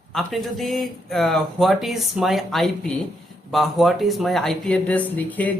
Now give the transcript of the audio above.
আপনি যদি what is my IP বা what is my IP address লিখে